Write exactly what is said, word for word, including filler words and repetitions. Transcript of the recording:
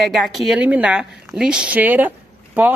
Pegar aqui e eliminar lixeira,